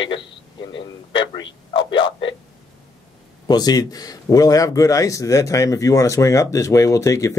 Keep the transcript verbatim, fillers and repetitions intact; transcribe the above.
Vegas in, in February. I'll be out there. Well, see, we'll have good ice at that time. If you want to swing up this way, we'll take you.